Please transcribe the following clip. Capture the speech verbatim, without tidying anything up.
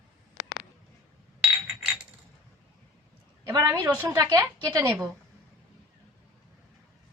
এবার আমি রসুনটাকে কেটে নেব।